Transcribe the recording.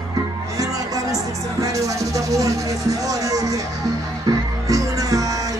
You know, Bobby Sticks and Daddy One, you got the whole place, the whole UK. You know.